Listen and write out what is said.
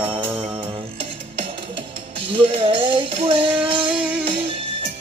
Về quê.